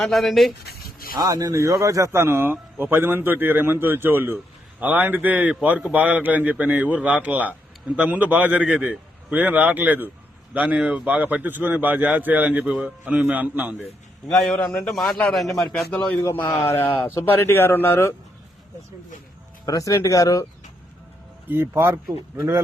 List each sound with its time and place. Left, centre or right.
0.0 s a man's voice: centre
1.1 s speech: right; by 13.8 s centre
14.3 s a man's voice: centre
16.1 s a man's voice: left
19.6 s speech: left
21.5 s speech: right